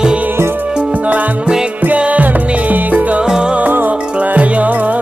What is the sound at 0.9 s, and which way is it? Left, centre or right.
Music, right.